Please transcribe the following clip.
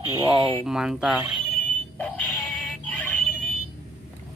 Wow, mantap.